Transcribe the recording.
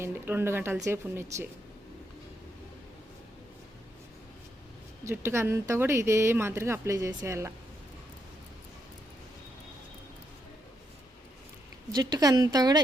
2 గంటల సేపు ఉన్నిచ్చి జుట్టుకు అంతా కూడా ఇదే మాదిరిగా అప్లై చేసేయాల. జుట్టుకు అంతా కూడా.